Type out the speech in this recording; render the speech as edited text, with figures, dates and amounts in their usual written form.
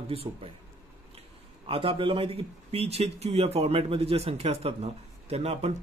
अगदी सोपं आहे. आता आपल्याला माहिती आहे की पी छेद क्यू या फॉर्मॅटमध्ये ज्या संख्या असतात ना, त्यांना आपण